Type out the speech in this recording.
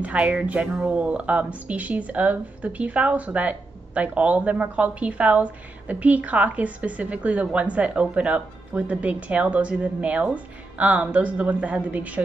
Entire general species of the peafowl, so that like all of them are called peafowls. The peacock is specifically the ones that open up with the big tail. Those are the males. Those are the ones that have the big showy